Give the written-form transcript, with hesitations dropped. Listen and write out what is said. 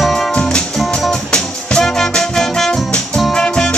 (no speech)